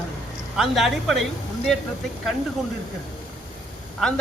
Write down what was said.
அந்த அடிப்படையில் முன்னேற்றத்தை கண்டு கொண்டிருக்கிறது. அந்த